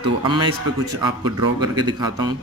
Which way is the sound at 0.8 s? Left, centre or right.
Right.